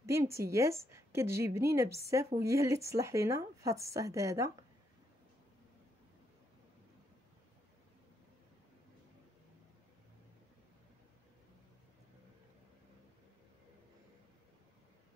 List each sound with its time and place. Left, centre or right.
0.0 s a woman's voice: centre